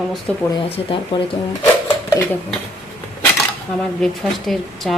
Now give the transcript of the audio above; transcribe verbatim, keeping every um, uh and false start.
সমস্ত পড়ে আছে। তারপরে তো এই দেখো আমার ব্রেকফাস্টের চা।